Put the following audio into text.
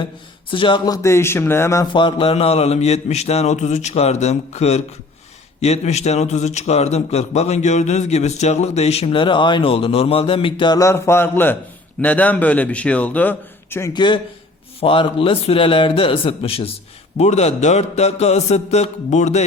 Sıcaklık değişimle hemen farklarını alalım. 70'ten 30'u çıkardım 40. 70'ten 30'u çıkardım 40. Bakın gördüğünüz gibi sıcaklık değişimleri aynı oldu. Normalde miktarlar farklı. Neden böyle bir şey oldu? Çünkü farklı sürelerde ısıtmışız. Burada 4 dakika ısıttık. Burada